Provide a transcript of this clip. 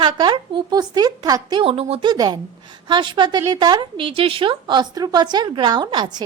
উপস্থিত থাকতে অনুমতি দেন। হাসপাতালে তার নিজস্ব অস্ত্রোপচার গ্রাউন্ড আছে।